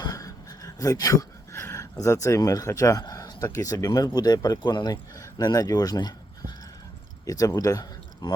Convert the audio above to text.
Вип'ю за цей мир. Хоча такий собі мир буде, я переконаний, ненадіжний. І це буде.